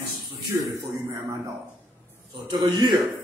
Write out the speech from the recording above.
Security before you marry my daughter. So it took a year.